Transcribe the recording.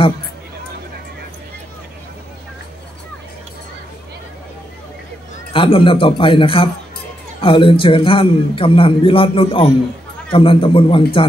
ครับ ลำดับต่อไปนะครับ เรียนเชิญท่านกำนันวิรัตนุชอ่องกำนันตำบลวังจันทร์